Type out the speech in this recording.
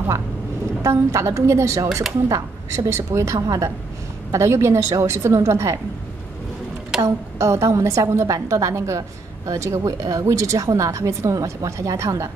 化。当打到中间的时候是空档，设备是不会碳化的。打到右边的时候是自动状态。当我们的下工作板到达这个位置之后呢，它会自动往下压烫的。